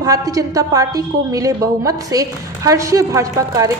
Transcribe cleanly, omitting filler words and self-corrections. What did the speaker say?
Bharatiya Janata party को मिले बहुमत से हर्षित भाजपा।